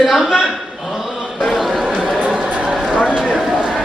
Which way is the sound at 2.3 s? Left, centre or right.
Right.